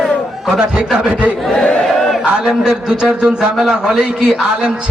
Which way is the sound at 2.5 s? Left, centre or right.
Centre.